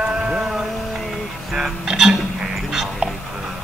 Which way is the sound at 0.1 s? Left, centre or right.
Centre.